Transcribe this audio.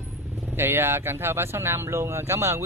Thì Cần Thơ 365 luôn cảm ơn.